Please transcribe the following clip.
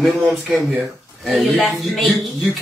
Me and Moms came here, and you left me. You.